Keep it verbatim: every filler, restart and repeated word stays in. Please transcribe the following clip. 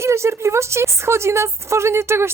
Ile cierpliwości schodzi na stworzenie czegoś.